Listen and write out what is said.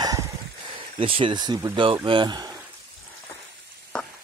This shit is super dope, man.